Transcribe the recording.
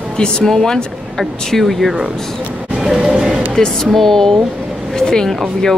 These small ones are €2. This small thing of